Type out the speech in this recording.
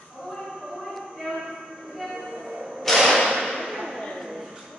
All the way, down, down.